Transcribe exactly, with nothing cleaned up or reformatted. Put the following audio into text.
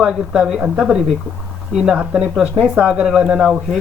ಆಗಿರ್ತವೆ ಅಂತ ಬರಿಬೇಕು. ಇನ್ನು ಹತ್ತನೇ ಪ್ರಶ್ನೆ, ಸಾಗರಗಳನ್ನು ನಾವು ಹೇಗೆ.